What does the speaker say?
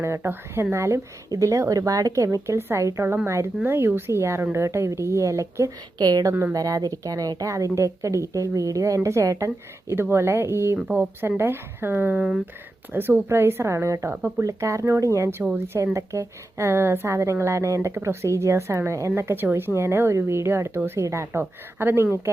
കേട്ടോ. എന്നാലും ഇതിൽ ഒരുപാട് കെമിക്കൽസ് ആയിട്ടുള്ള മരുന്ന് യൂസ് ചെയ്യാറുണ്ട് കേട്ടോ ഇവർ ഈ ഇലയ്ക്ക് കേടൊന്നും വരാതിരിക്കാനായിട്ട്. അതിന്റെയൊക്കെ ഡീറ്റെയിൽ വീഡിയോ എന്റെ ചേട്ടൻ ഇതുപോലെ ഈ പോപ്സന്റെ സൂപ്പർവൈസറാണ് കേട്ടോ. അപ്പോൾ പുള്ളിക്കാരനോട് ഞാൻ ചോദിച്ച എന്തൊക്കെ സാധനങ്ങളാണ്, എന്തൊക്കെ പ്രൊസീജിയേഴ്സാണ് എന്നൊക്കെ ചോദിച്ച് ഞാൻ ഒരു വീഡിയോ അടുത്ത ദിവസം ഇടാം കേട്ടോ. അപ്പോൾ നിങ്ങൾക്ക്